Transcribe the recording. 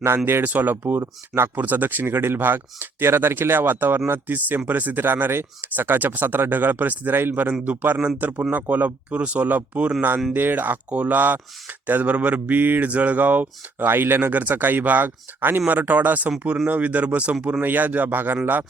नांदेड, सोलापूर, नागपूरचा दक्षिणेकडील भाग. 13 तारखेला या वातावरणात तीच सेम परिस्थिती राहणार आहे. सकाळच्या सत्रात ढगाळ परिस्थिती राहील, परंतु दुपारनंतर पुन्हा कोल्हापूर, सोलापूर, नांदेड, अकोला, त्याचबरोबर बीड, जळगाव, अहिल्यानगरचा काही भाग आणि मराठवाडा संपूर्ण, विदर्भ संपूर्ण या ज्या भागांना.